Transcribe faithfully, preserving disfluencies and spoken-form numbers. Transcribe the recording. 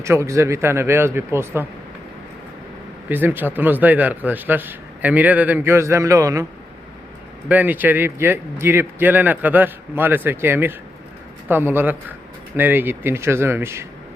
Çok güzel bir tane beyaz bir posta. Bizim çatımızdaydı arkadaşlar. Emir'e dedim gözlemle onu. Ben içeri girip gelene kadar maalesef ki Emir tam olarak nereye gittiğini çözememiş.